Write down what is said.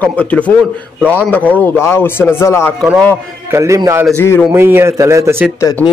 رقم التليفون. لو عندك عروض عاوز تنزلها على القناة كلمنا على 0100 362.